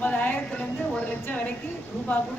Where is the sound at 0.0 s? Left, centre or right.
Left.